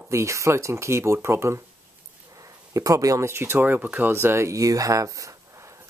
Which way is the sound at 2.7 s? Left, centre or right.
Right.